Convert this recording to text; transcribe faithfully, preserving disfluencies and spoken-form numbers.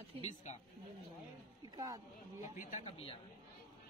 बीस का पपीता का बिया।